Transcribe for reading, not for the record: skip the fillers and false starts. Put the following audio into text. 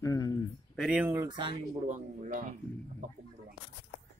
பெரியவங்களுக்கு சாமி கும்பிடுவாங்கல்ல, அப்ப கும்பிடுவாங்க.